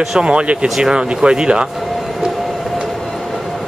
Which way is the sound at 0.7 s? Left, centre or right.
Centre.